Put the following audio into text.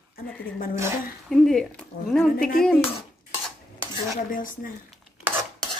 Ano, tinikman mo na ba? Hindi. No, Oh, ano na tikim. natin? Dora Bells na.